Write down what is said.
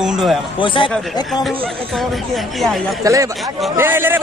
पैसा 1 करोड़ 1 करोड़ की एमपी है। चले ले।